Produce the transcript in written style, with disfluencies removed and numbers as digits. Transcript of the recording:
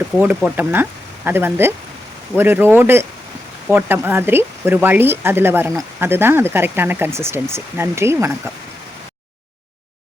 கோடு போட்டோம்னா அது வந்து ஒரு ரோடு போட்ட மாதிரி ஒரு வழி அதில் வரணும். அதுதான் அது கரெக்டான கன்சிஸ்டன்சி. நன்றி, வணக்கம்.